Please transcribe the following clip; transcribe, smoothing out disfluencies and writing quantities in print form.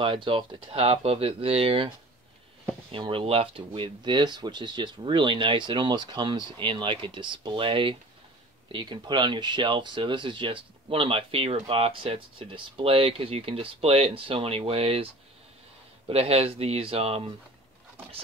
Slides off the top of it there, and we're left with this, which is just really nice. It almost comes in like a display that you can put on your shelf. So this is just one of my favorite box sets to display because you can display it in so many ways. But it has these